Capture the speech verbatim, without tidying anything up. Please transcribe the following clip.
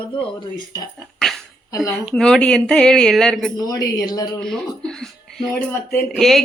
ಅದು ಅವರು ಇಷ್ಟ ಅಲ್ಲ. ನೋಡಿ ಅಂತ ಹೇಳಿ ಎಲ್ಲರಿಗೂ. ನೋಡಿ, ಎಲ್ಲರೂ ನೋಡಿ, ಮತ್ತೆ. ಹೇಗೆ?